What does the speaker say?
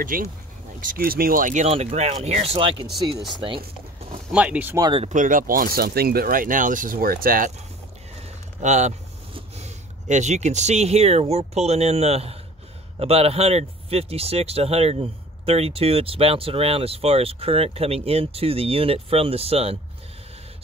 Excuse me while I get on the ground here so I can see this thing. Might be smarter to put it up on something, but right now this is where it's at. As you can see here, we're pulling in about 156 to 132. It's bouncing around as far as current coming into the unit from the sun.